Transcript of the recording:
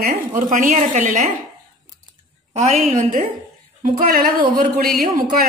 ஒரு பணியார கல்லில் ஆயில் வந்து முக்கால் அளவு ஒவ்வொரு குழியிலையும் முக்கால்.